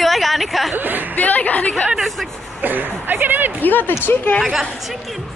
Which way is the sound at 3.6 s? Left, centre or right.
Left.